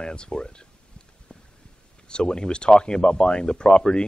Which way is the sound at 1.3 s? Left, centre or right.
Left.